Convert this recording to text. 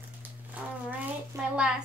Alright, my last.